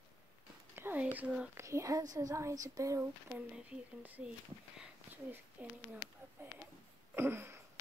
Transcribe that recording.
Guys, look, he has his eyes a bit open, if you can see. So he's getting up a bit.